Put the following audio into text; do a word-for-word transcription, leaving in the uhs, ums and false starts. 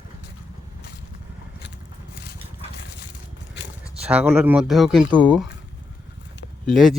ছাগলের মধ্যেও কিন্তু লেজি।